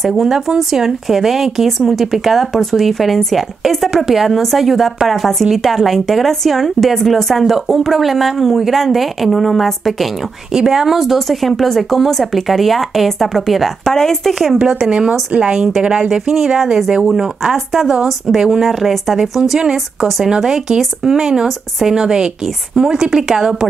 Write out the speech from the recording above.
Segunda función g de x multiplicada por su diferencial. Esta propiedad nos ayuda para facilitar la integración, desglosando un problema muy grande en uno más pequeño. Y veamos dos ejemplos de cómo se aplicaría esta propiedad. Para este ejemplo tenemos la integral definida desde 1 hasta 2 de una resta de funciones coseno de x menos seno de x, multiplicado por